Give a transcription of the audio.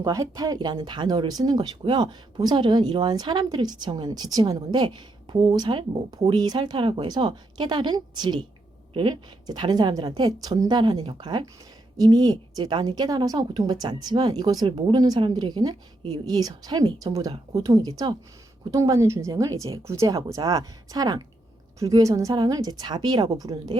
해탈이라는 단어를 쓰는 것이고요. 보살은 이러한 사람들을 지칭하는 건데 보살, 뭐 보리살타라고 해서 깨달은 진리를 이제 다른 사람들한테 전달하는 역할. 이미 이제 나는 깨달아서 고통받지 않지만 이것을 모르는 사람들에게는 이 삶이 전부 다 고통이겠죠. 고통받는 중생을 이제 구제하고자 사랑, 불교에서는 사랑을 이제 자비라고 부르는데요.